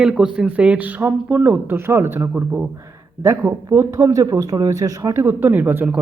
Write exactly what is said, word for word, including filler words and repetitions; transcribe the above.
Question set সম্পূর্ণ উত্তর সহ আলোচনা করব। দেখো, প্রথম যে প্রশ্ন রয়েছে, সঠিক উত্তর নির্বাচন করো।